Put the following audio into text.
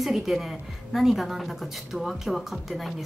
すぎてね、何が何だかちょっとわけ分かってないんです。